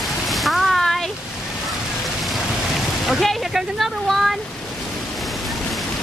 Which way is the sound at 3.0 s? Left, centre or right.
Centre.